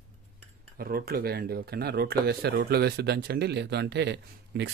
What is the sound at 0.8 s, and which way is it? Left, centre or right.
Speech, right.